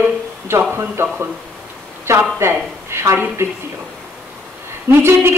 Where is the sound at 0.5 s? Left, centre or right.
Right.